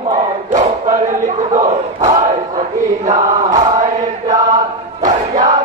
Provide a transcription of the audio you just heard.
मौजों पर लिख दो हाय सकीना हाय प्यार।